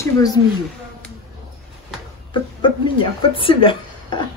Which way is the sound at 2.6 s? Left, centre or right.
Centre.